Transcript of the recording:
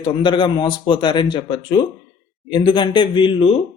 తొందరగా మోసపోతారని చెప్పచ్చు. ఎందుకంటే వీళ్ళు